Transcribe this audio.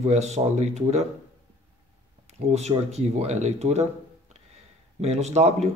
É só leitura ou se o arquivo é leitura, menos W.